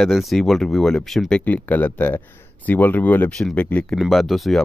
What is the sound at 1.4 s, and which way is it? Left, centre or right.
Speech, left.